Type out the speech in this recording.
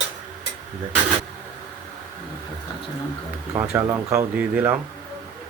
দেখতে কাঁচা লঙ্কা। কাঁচা লঙ্কাও দিয়ে দিলাম।